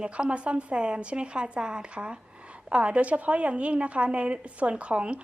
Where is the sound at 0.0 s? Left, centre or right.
Right.